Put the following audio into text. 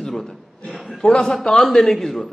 जरूरत है, थोड़ा सा कान देने की जरूरत है।